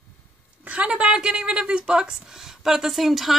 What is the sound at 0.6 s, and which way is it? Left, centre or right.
Speech, right.